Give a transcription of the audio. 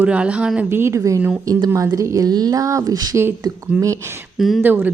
ஒரு அழகான வீடு வேணும். இந்த மாதிரி எல்லா விஷயத்துக்குமே இந்த ஒரு.